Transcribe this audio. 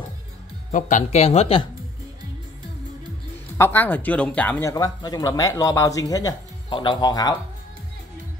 Góc cạnh keng hết nha. Ốc ác là chưa đụng chạm nha các bác. Nói chung là mé loa bao zin hết nha, hoạt động hoàn hảo.